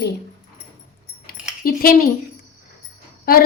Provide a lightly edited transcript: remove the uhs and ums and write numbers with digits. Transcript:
इथे मी.